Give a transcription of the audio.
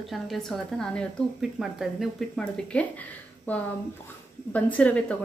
ಚಾನಲ್ಗೆ ಸ್ವಾಗತ. ನಾನಿವತ್ತು ಉಪ್ಪಿಟ್ಟು ಮಾಡ್ತಾಯಿದ್ದೀನಿ. ಉಪ್ಪಿಟ್ಟು ಮಾಡೋದಕ್ಕೆ ಬನ್ಸಿ ರವೆ.